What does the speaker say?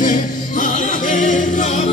A la guerra.